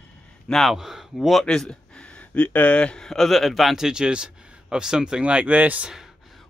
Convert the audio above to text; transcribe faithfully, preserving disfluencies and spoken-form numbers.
Now, what is the uh, other advantages of something like this?